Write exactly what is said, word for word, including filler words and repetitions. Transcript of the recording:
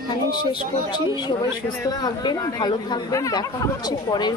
এখানেই শেষ করছি। সবাই সুস্থ থাকবেন, ভালো থাকবেন। দেখা হচ্ছে পরের।